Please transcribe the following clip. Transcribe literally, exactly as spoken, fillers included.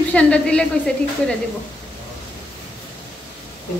প্রেসক্রিপশনটা দিলে কইছে ঠিক করে দিব।